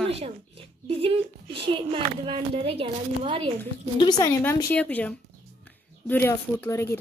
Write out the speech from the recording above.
Anlaşalım. Bizim şey merdivenlere gelen var ya biz. Dur bir saniye, ben bir şey yapacağım. Dur ya, foodlara gir.